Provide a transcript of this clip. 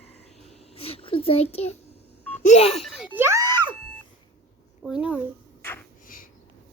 Kuzaki. Ya! Oyna oyna.